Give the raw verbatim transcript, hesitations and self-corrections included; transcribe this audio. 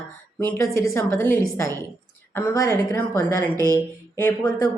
మీ ఇంట్లో సిరి సంపదలు నిలుస్తాయి. అమ్మవారి అనుగ్రహం పొందాలంటే ఏ పూలతో